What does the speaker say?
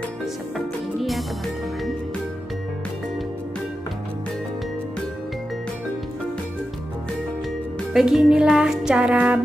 Seperti ini ya teman-teman. Beginilah cara